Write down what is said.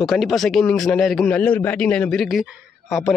So கண்டிப்பாக second innings நல்லா இருக்கும். நல்ல ஒரு பேட்டிங் லைனப் இருக்குது. அப்புறம்.